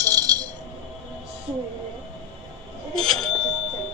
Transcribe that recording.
Sungguh.